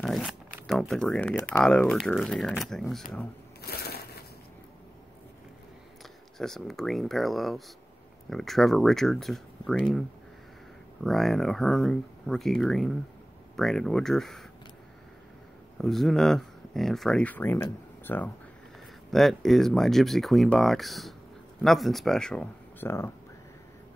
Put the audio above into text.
I don't think we're going to get auto or jersey or anything, so. So some green parallels. We have a Trevor Richards green, Ryan O'Hearn rookie green, Brandon Woodruff, Ozuna, and Freddie Freeman. So that is my Gypsy Queen box. Nothing special. So.